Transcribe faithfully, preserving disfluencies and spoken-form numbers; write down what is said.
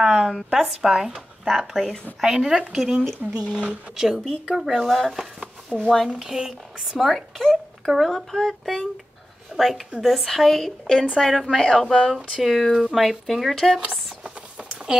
From Best Buy, that place, I ended up getting the Joby Gorilla one K Smart Kit GorillaPod thing. Like this height inside of my elbow to my fingertips.